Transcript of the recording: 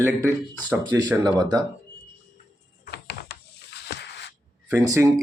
Electric సబ్స్టేషన్ల వద్ద fencing.